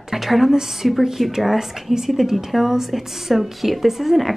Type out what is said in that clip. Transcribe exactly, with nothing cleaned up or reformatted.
I tried on this super cute dress. Can you see the details? It's so cute. This is an